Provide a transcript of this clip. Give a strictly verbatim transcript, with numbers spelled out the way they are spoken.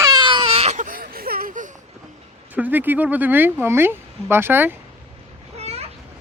ছুটিতে কি করবে তুমি মাম্মি বাসায়?